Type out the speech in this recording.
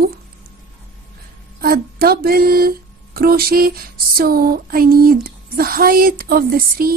a double crochet. So I need the height of the 3.